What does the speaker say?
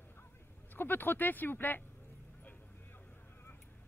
Est-ce qu'on peut trotter, s'il vous plaît?